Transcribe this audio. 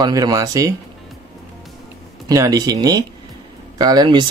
Konfirmasi. Nah, di sini kalian bisa